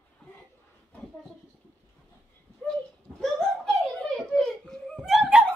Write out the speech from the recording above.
Go, go, go, go, go.